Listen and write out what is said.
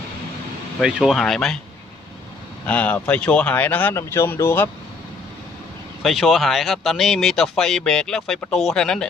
ไฟโชว์หายไหม ไฟโชว์หายนะครับท่านผู้ชมดูครับ ไฟโชว์หายครับ ตอนนี้มีแต่ไฟเบรกและไฟประตูเท่านั้นเนี่ย